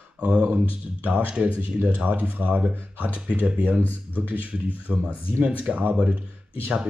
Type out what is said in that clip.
Und da stellt sich in der Tat die Frage, hat Peter Behrens wirklich für die Firma Siemens gearbeitet? Ich habe